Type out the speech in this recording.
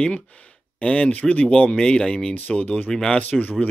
And it's really well made. I mean, so those remasters really